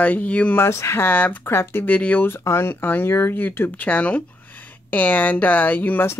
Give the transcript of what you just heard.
You must have crafty videos on your YouTube channel, and you must